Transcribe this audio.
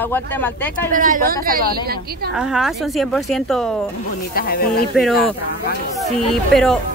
Guatemalteca y 50 salvadoreña. Ajá, son 100% bonitas, sí, pero...